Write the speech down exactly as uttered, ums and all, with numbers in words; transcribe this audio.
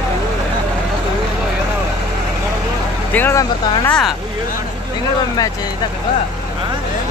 ತಿಂಗಳಿಗೊಮ್ಮೆ ಬರ್ತಾವ ಅಣ್ಣ, ತಿಂಗಳಿಗೊಮ್ಮೆ ಮ್ಯಾಚ್ ಇದಾಕ.